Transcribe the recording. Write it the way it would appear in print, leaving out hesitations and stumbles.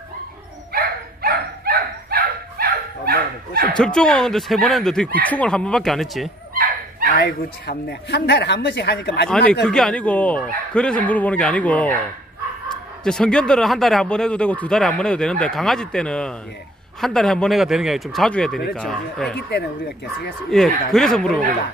접종은 근데 세 번 했는데 어떻게 구충을 한 번밖에 안 했지? 아이고 참네. 한 달에 한 번씩 하니까 마지막. 아니 그게 아니고, 그래서 물어보는 게 아니고, 이제 성견들은 한 달에 한 번 해도 되고 두 달에 한 번 해도 되는데 강아지 때는 예. 한 달에 한 번 해가 되는 게 아니고 좀 자주 해야 되니까. 그렇죠. 예. 애기 때는 우리가 계속해서 예, 그래서 물어본 거죠.